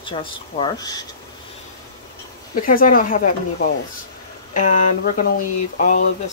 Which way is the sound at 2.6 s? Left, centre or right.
Left.